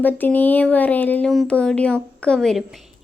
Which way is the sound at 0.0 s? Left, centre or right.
Centre.